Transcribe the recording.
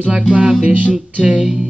Like fly fishing tape.